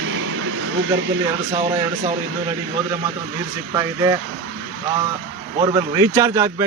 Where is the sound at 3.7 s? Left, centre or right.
Centre.